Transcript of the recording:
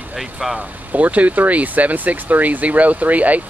85. 423-763-0385.